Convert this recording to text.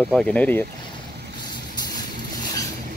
Look like an idiot.